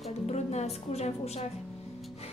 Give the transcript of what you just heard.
Brudna, z kurzem w uszach.